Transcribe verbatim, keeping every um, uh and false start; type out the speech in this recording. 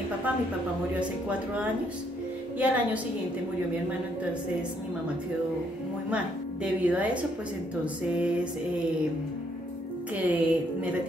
Mi papá, mi papá murió hace cuatro años y al año siguiente murió mi hermano, entonces mi mamá quedó muy mal. Debido a eso, pues entonces eh, quedé, me retiré.